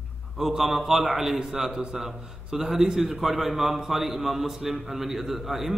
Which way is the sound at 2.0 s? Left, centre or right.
Centre.